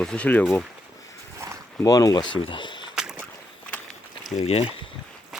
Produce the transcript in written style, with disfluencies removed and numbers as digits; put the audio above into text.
쓰시려고 모아놓은 것 같습니다. 여기에.